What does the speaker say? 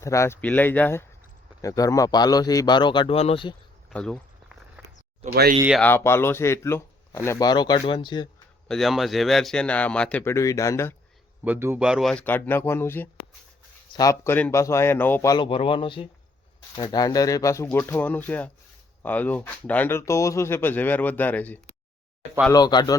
રાસ પીલાઈ જાય. ઘરમાં પાલો છે એ બારો કાઢવાનો છે હજુ. તો ભાઈ, આ પાલો છે એટલો અને બારો કાઢવાનો છે. પછી આમાં ઝેવેર છે ને આ માથે પડ્યું એ દાંડર, બધું બારું આજ કાઢી નાખવાનું છે. સાફ કરીને પાછો અહીંયા નવો પાલો ભરવાનો છે અને દાંડર એ પાછું ગોઠવવાનું છે. આ જો દાંડર તો ઓછું છે પણ ઝેવેર વધારે છે. પાલો કાઢવાનો.